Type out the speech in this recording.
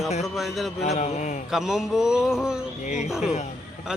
అప్పుడు పోయినప్పుడు ఖమ్మం ఉంటారు.